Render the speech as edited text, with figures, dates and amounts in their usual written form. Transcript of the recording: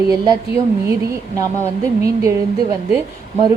எல்லாத்தையும் மீறி நாம் வந்து மீண்டெழுந்து வந்து.